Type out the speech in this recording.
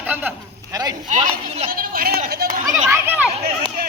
थांब थांब. राईट.